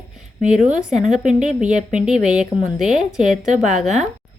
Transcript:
మీరు శనగపిండి బియ్యపిండి వేయకముందే చేత్తో బాగా.